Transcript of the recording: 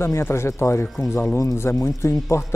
A minha trajetória com os alunos é muito importante.